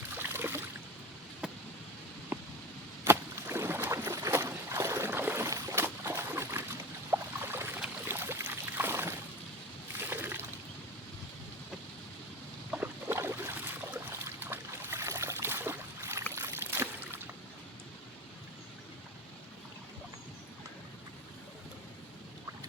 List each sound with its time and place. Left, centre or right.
0.2 s a sound: right
2.3 s rain: right
3.0 s rowboat: right
4.3 s boat: right
5.5 s boat: right
5.8 s a sound: right
7.1 s boat: right
10.0 s a sound: right
12.8 s boat: right